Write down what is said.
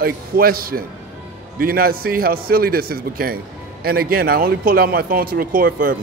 A question. Do you not see how silly this has become? And again, I only pulled out my phone to record for